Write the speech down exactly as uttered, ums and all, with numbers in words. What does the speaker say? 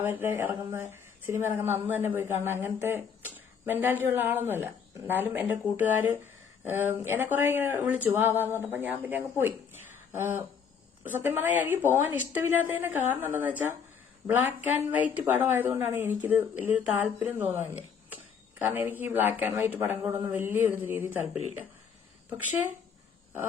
അവരുടെ ഇറങ്ങുന്ന സിനിമ ഇറങ്ങുന്ന അന്ന് തന്നെ പോയി കാണണം, അങ്ങനത്തെ മെന്റാലിറ്റി ഉള്ള ആളൊന്നുമല്ല. എന്നാലും എന്റെ കൂട്ടുകാർ എന്നെ കുറേ ഇങ്ങനെ വിളിച്ചു, വാ വാ എന്ന് പറഞ്ഞപ്പോൾ ഞാൻ പിന്നെ അങ്ങ് പോയി. സത്യം പറഞ്ഞാൽ എനിക്ക് പോകാൻ ഇഷ്ടമില്ലാത്തതിന് കാരണം എന്താണെന്ന് വെച്ചാൽ black and white പടമായതുകൊണ്ടാണ് എനിക്കിത് വലിയൊരു താല്പര്യം തോന്നാഞ്ഞത്. കാരണം എനിക്ക് ഈ black and white പടങ്ങളോടൊന്നും വലിയൊരു രീതിയിൽ താല്പര്യമില്ല. പക്ഷേ.